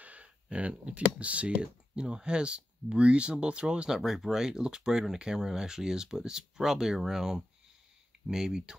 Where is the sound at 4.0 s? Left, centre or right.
Centre.